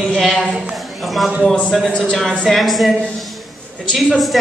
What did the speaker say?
Behalf of my boss, Senator John Sampson, the Chief of Staff.